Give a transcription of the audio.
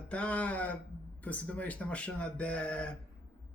Та посудомиючна машина, де.